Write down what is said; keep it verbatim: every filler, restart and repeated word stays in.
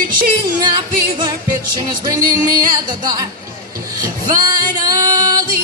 Reaching a fever pitch and it's bringing me at the dark. Finally.